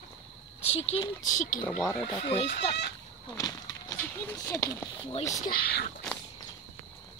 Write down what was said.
Chicken, chicken. The water bucket. Chicken, chicken, flies the house.